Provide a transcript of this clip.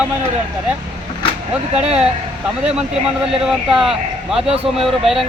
ಸಿದ್ದರಾಮಯ್ಯನವರು ಹೇಳ್ತಾರೆ. ಒಂದು ಕಡೆ ತಮ್ಮದೇ ಮಂತ್ರಿಮಂಡಲದಲ್ಲಿರುವಂಥ ಮಹದೇವ ಸ್ವಾಮಿಯವರು ಬಹಿರಂಗ.